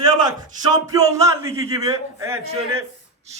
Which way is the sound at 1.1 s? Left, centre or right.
Centre.